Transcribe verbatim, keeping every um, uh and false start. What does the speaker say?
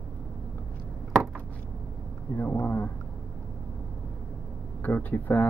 You don't want to go too fast.